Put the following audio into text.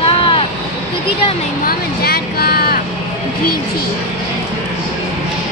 Got cookie dough. My mom and dad got green tea.